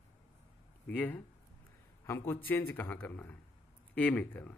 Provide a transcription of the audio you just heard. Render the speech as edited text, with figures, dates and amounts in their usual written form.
ये है। हमको चेंज कहाँ करना है? ए में करना।